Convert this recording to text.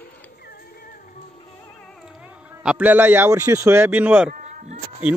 आपल्याला यावर्षी सोयाबीनवर.